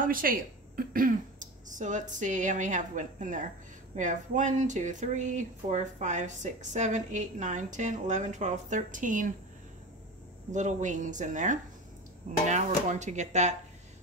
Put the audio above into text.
Let me show you. So let's see how many have in there. We have 1, 2, 3, 4, 5, 6, 7, 8, 9, 10, 11, 12, 13 little wings in there. Now we're going to get that.